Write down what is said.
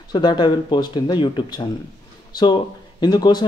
So that I will post in the YouTube channel. So ఇందుకోసం.